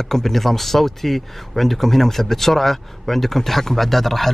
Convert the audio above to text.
بالنظام الصوتي، وعندكم هنا مثبت سرعة، وعندكم تحكم بعداد الرحلات.